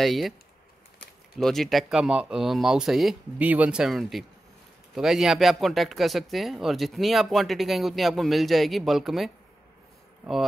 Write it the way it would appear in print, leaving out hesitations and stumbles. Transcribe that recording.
ये लॉजिटेक का माउस है ये B170। तो गाइज यहाँ पे आप कॉन्टैक्ट कर सकते हैं और जितनी आप क्वांटिटी कहेंगे उतनी आपको मिल जाएगी बल्क में। और।